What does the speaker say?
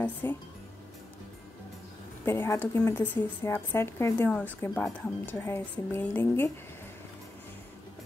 से पहले हाथों की मदद से इसे आप सेट कर दें और उसके बाद हम जो है इसे बेल देंगे।